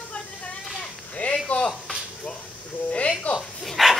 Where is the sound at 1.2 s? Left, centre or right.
Left.